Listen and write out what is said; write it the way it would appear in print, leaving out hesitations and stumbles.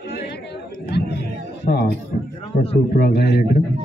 7 रसूलपुरा का रेडर।